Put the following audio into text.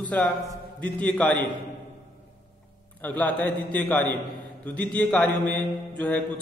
दूसरा द्वितीय कार्य, अगला आता है द्वितीय कार्य। तो द्वितीय कार्यों में जो है कुछ।